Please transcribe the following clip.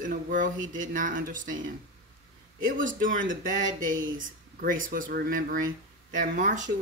In a world he did not understand. It was during the bad days, Grace was remembering, that Marshall